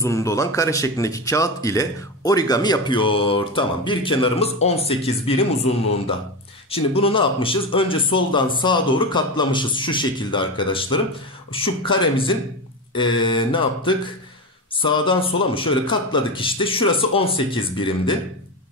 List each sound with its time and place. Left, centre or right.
0.0 s speech: centre
6.7 s speech: centre